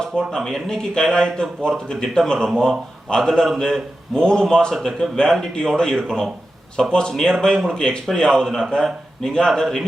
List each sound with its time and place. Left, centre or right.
0.0 s speech: centre